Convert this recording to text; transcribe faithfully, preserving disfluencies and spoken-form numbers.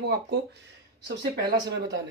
वो आपको सबसे पहला समय बताना है।